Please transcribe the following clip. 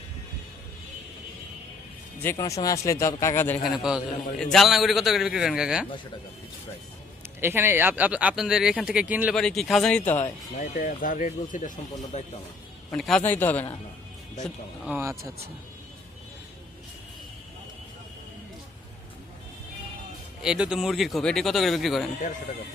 যে কোনো সময় আসলে তো কাকাদের এখানে পাওয়া যাবে। জালনাগুড়ি কত করে বিক্রি করেন কাকা? 900 টাকা ফিক্সড প্রাইস। এখানে আপনাদের এখান থেকে কিনলে পরে কি খাজনা দিতে হয়? না, এটা যার রেট বলছি এটা সম্পূর্ণ দায়িত্ব আমার। মানে খাজনা দিতে হবে না? না, দায়িত্ব আমার। ও আচ্ছা আচ্ছা। এটা তো মুরগির খোপ, এটা কত করে বিক্রি করেন? 1300 টাকা।